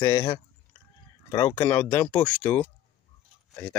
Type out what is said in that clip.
Serra para o canal Dan Postou. A gente